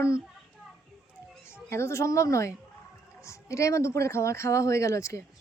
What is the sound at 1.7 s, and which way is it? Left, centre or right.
A woman's voice, left.